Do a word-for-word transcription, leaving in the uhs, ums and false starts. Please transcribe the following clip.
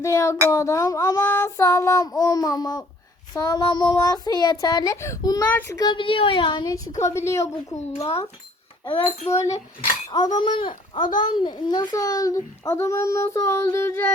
Yok adam ama sağlam olmama. Sağlam olması yeterli. Bunlar çıkabiliyor yani. Çıkabiliyor bu kullar. Evet, böyle adamın adam nasıl öldü adamın nasıl öldüreceği.